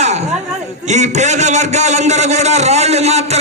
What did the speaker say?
ఈ పేద వర్గాలందరూ కూడా రాళ్లు మాత్రం.